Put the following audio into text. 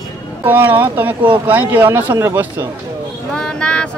କ'ଣ ତମେ କୁହ, କାହିଁକି ଅନଶନରେ ବସିଛ? ମୋ ନାଁ।